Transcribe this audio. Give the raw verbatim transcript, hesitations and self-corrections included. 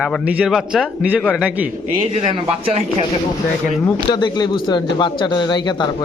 আবার নিজের বাচ্চা নিজে করে নাকি? এই যে দেখেন বাচ্চা রাখে আছে। দেখেন মুখটা দেখলেই বুঝতে পারেন যে বাচ্চাটা রাইখা তারপর।